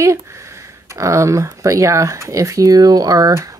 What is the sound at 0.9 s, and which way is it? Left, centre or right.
Speech, right.